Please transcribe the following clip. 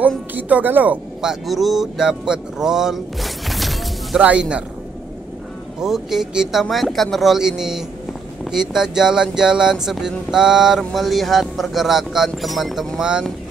Wong kito galo, Pak Guru dapat role trainer. Oke, kita mainkan role ini. Kita jalan-jalan sebentar melihat pergerakan teman-teman.